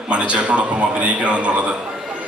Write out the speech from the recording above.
മണിച്ചേട്ടനോടൊപ്പം അഭിനയിക്കണമെന്നുള്ളത്.